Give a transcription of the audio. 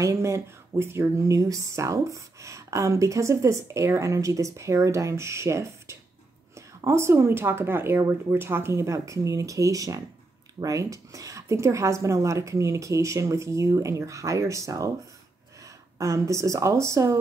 Alignment with your new self. Because of this air energy, this paradigm shift. Also, when we talk about air, we're talking about communication, right? I think there has been a lot of communication with you and your higher self. This is also